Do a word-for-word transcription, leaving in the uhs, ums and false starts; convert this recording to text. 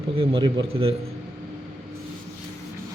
ಮರಿ ಬರ್ತಿದೆ.